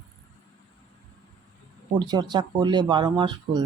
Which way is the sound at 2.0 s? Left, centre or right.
Centre.